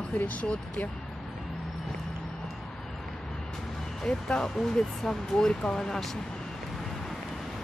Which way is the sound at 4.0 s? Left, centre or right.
Centre.